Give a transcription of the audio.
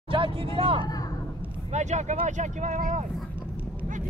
Giacchi di là! Vai Giacca, vai Giacchi, vai, vai, vai!